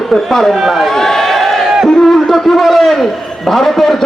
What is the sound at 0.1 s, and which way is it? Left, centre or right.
Speech, centre.